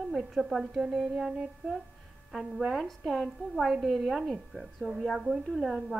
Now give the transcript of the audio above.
Metropolitan Area Network, and WAN stand for Wide Area Network. So we are going to learn.